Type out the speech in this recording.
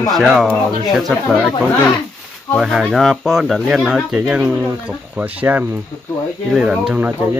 Xe sắp lại công ty rồi hà nó bón đã liên nó chỉ yang khổ khổ xem cái này lần trong nó chỉ.